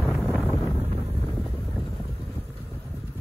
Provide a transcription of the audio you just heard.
(no speech)